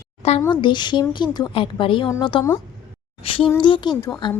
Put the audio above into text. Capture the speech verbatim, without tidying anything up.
তার মধ্যে শিম কিন্তু একবারেই অন্যতম। শিম দিয়ে কিন্তু আমরা।